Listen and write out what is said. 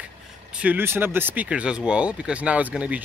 to loosen up the speakers as well, because now it's going to be